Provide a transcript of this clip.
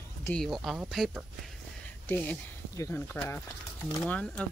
deal, all paper. Then you're going to grab one of